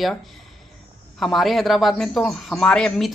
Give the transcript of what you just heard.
हमारे हैदराबाद में तो हमारे अम्मी।